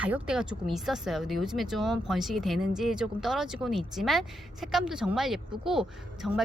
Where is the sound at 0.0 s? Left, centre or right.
Centre.